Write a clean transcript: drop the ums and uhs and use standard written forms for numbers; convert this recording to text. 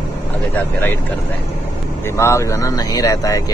आगे जाके राइड करते हैं। दिमाग जो है ना नहीं रहता है कि।